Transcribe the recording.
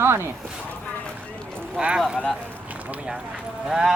นาะนี่ บ่เป็นหยัง